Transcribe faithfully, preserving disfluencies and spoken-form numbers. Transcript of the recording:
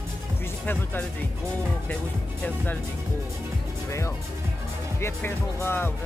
구십 페소짜리도 있고 백오십 페소짜리도 있고 그래요. 이백 페소가.